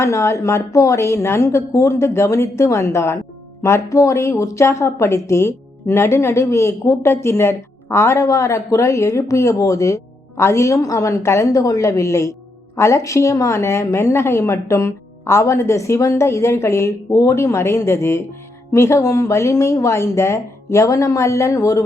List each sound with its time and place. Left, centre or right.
0.0 s a woman's voice: left